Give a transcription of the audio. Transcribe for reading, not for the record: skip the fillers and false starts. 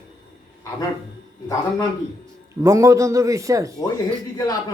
আপনার দাদার নাম কি? বঙ্গচন্দ্র বিশ্বাস। ওই হেঁটে গেলে আপনার।